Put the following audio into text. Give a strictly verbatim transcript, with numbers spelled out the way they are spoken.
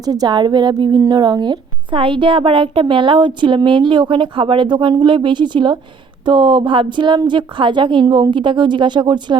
Gerbera বিভিন্ন রঙের। সাইডে আবার একটা মেলা হচ্ছিল, মেনলি ওখানে খাবারের দোকানগুলোই বেশি ছিল। তো ভাবছিলাম যে খাজা কিনবো, অঙ্কিতাকেও জিজ্ঞাসা করছিলাম।